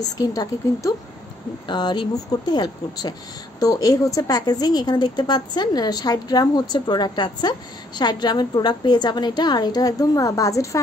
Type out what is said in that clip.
স্কিনটাকে কিন্তু রিমুভ করতে হেল্প করছে। তো এই হচ্ছে প্যাকেজিং, এখানে দেখতে পাচ্ছেন 60 গ্রাম হচ্ছে প্রোডাক্ট আছে, 60 গ্রামের প্রোডাক্ট পেয়ে যাবেন এটা। আর এটা একদম বাজেট।